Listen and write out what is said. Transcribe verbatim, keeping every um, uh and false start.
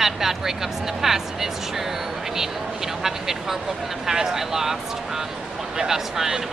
Had bad breakups in the past. It is true. I mean, you know, having been heartbroken in the past, I lost um, one of my best friend.